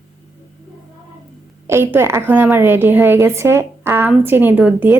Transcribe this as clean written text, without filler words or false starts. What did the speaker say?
এই তো এখন আমার রেডি হয়ে গেছে আম চিনি দুধ দিয়ে।